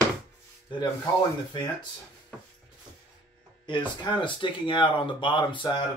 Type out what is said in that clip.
that I'm calling the fence is kind of sticking out on the bottom side of